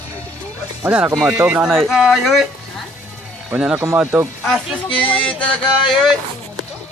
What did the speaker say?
Wala na kumatog nanay. Kayo eh. Wala na kumatog. Asus kita na kayo eh.